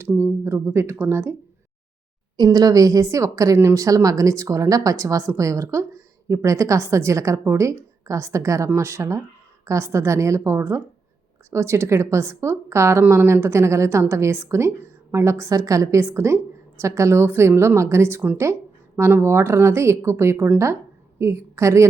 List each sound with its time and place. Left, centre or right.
0.2 s a woman's voice: right
2.3 s a woman's voice: right